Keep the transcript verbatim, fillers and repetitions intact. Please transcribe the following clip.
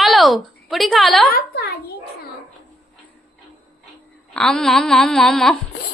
लो पूड़ी खा लो। आम आम आम आम आम।